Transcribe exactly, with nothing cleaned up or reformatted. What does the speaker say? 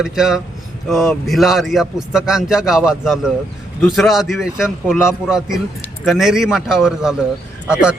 च्या भिलार या पुस्तकांच्या गावात झालं. दुसरं अधिवेशन कोल्हापुरातील कनेरी मठावर झालं. आता.